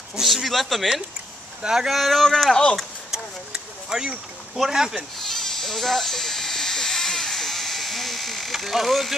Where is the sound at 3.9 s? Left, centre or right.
Centre.